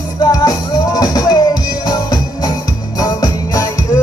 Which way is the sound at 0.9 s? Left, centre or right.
Left.